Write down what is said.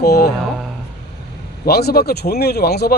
아. 왕서방가 좋네요. 좀 왕서방.